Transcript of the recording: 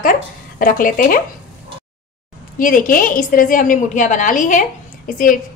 कर रख लेते हैं। ये देखिए, इस तरह से हमने मुठिया बना ली है। इसे।